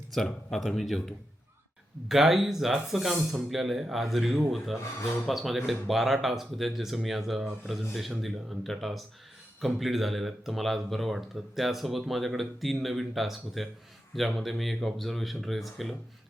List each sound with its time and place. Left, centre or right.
0.5 s speech: centre
2.0 s speech: centre